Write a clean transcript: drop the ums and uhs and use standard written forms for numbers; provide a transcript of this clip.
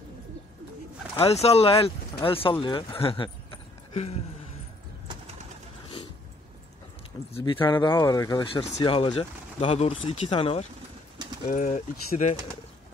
El salla el. El sallıyor. Bir tane daha var arkadaşlar, siyah alaca. Daha doğrusu iki tane var. İkisi de.